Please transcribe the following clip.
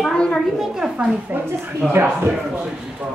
Ryan, are you making a funny face? What does PJ stand for?